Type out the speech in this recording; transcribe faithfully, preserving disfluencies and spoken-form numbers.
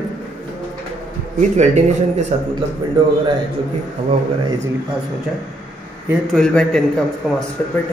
With ventilation के साथ, मतलब विंडो वगैरह है जो कि हवा वगैरह इजीली पास हो जाए। ये twelve by ten का आपका मास्टर बेड।